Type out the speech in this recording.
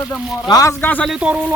গাছ গাছালি তোর।